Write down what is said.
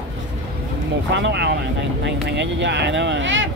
Một pha knock out này thằng ấy cho ai nữa mà.